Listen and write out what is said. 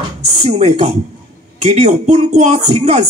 想袂到，今日予本官亲眼。